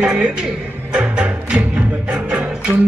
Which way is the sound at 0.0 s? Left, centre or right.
Centre.